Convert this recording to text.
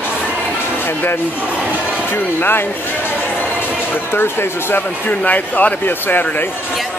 And then June 9th, the Thursday's the 7th, June 9th ought to be a Saturday. Yep.